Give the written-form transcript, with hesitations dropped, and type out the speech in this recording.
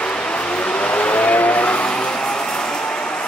(no speech)